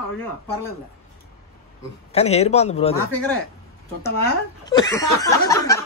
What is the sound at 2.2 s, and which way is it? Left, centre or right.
Speech, centre.